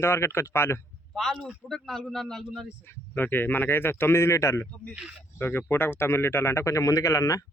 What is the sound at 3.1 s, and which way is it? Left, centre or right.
Speech, left.